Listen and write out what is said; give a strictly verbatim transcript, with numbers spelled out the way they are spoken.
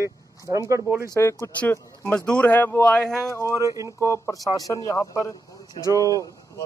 धर्मगढ़ बोली से कुछ मजदूर हैं वो आए हैं और इनको प्रशासन यहाँ पर जो।